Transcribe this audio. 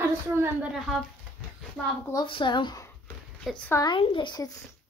I just remembered I have lava gloves, so it's fine. This is